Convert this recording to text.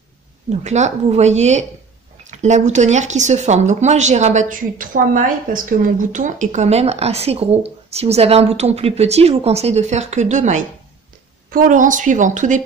Donc là, vous voyez la boutonnière qui se forme. Donc moi, j'ai rabattu 3 mailles parce que mon bouton est quand même assez gros. Si vous avez un bouton plus petit, je vous conseille de faire que 2 mailles. Pour le rang suivant, tout